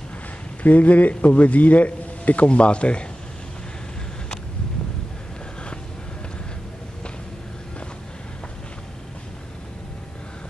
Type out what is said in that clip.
Credere, obbedire e combattere.